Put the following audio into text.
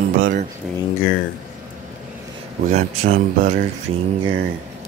Butterfinger. We got some Butterfinger.